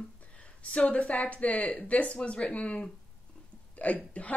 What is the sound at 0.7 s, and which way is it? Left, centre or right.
Speech, left.